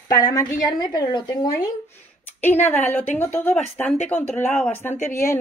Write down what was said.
para maquillarme, pero lo tengo ahí. Y nada, lo tengo todo bastante controlado, bastante bien.